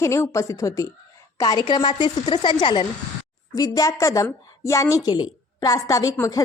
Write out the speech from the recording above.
उपस्थित होते. कार्यक्रमाचे सूत्रसंचालन विद्या कदम यांनी केले. प्रास्ताविक मुख्य.